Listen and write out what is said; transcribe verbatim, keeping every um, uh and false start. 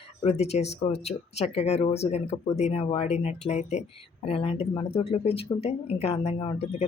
వృద్ధి చేసుకోవచ్చు. చక్కగా రోజు కనుక పుదీనా వాడినట్లయితే. మరి అలాంటిది మన తోటలో పెంచుకుంటే ఇంకా అందంగా ఉంటుంది కదా.